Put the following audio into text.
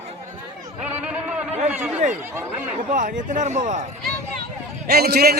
ஏய், நீ சூரியன்.